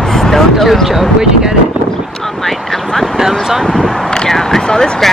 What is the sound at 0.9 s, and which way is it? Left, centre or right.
Speech, centre.